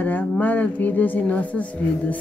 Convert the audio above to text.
Maravilhas em nossas vidas.